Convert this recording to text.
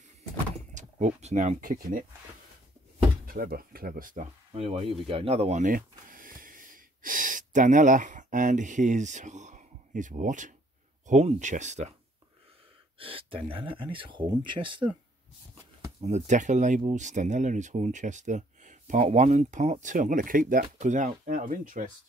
Oops, now I'm kicking it. Clever, clever stuff. Anyway, here we go. Another one here. Stanella and his what? Hornchester. Stanella and his Hornchester? On the Decca label, Stanella and his Hornchester. Part 1 and part 2. I'm going to keep that because out of interest.